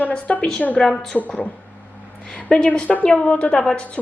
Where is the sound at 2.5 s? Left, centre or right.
Centre.